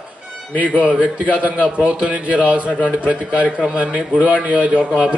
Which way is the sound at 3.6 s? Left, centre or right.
Right.